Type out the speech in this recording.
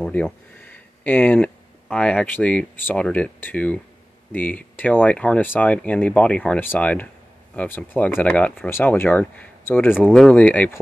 Ordeal. And I actually soldered it to the taillight harness side and the body harness side of some plugs that I got from a salvage yard. So it is literally a